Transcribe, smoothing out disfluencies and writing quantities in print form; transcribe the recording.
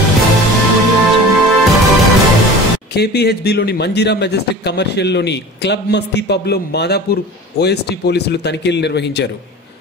కేపీహెచ్బీలోని Manjira Majestic కమర్షియల్లోని club మస్తీ పబ్లో Madhapur OST పోలీసులు తనిఖీలు నిర్వహించారు.